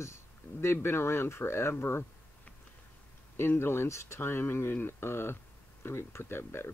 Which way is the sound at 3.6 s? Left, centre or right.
Left.